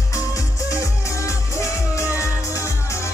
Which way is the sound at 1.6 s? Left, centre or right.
Left.